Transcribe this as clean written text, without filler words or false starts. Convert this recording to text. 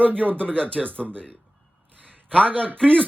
ఆరోగ్యవంతులుగా చేస్తుంది. కాగా క్రీస్తు.